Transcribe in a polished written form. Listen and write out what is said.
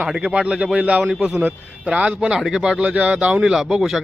हाडके पाटलाच्या बैल दावणीपासूनच. तर आज पण हाडके पाटलाच्या दावणीला बघू शकता.